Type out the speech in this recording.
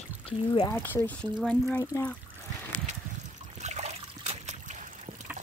Do you actually see one right now?